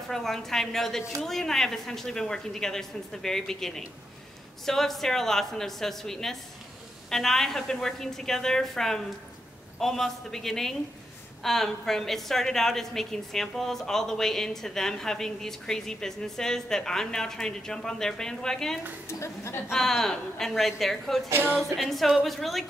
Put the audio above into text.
For a long time know that Julie and I have essentially been working together since the very beginning. So have Sarah Lawson of So Sweetness, and I have been working together from almost the beginning. From it started out as making samples all the way into them having these crazy businesses that I'm now trying to jump on their bandwagon and ride their coattails. And so it was really